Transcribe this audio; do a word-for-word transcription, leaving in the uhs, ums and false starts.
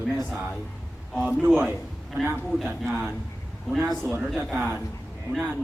แม่สาย พร้อมด้วยคณะผู้จัดงาน หัวหน้าส่วนราชการ หัวหน้า